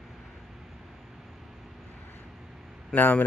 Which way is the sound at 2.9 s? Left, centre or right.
Left.